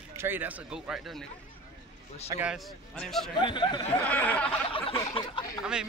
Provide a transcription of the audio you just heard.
Trey, that's a goat right there, nigga. Hi guys, my name's Trey. I made.